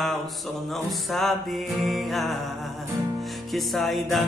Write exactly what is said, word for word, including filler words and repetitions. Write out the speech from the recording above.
Só não sabia que saí da